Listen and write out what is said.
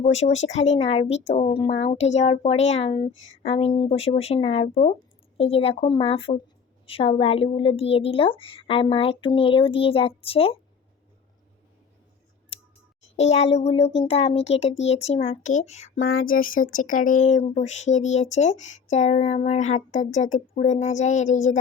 বসে বসে খালি নাড়বি। তো মা উঠে যাওয়ার পরে আমি বসে বসে নাড়বো। এই যে দেখো মা সব আলুগুলো দিয়ে দিল, আর মা একটু নেড়েও দিয়ে যাচ্ছে। এই আলুগুলো কিন্তু আমি কেটে দিয়েছি মাকে, মা জাস্ট হচ্ছে কারে বসিয়ে দিয়েছে, কারণ আমার হাতটা যাতে পুড়ে না যায়। আর এই যে।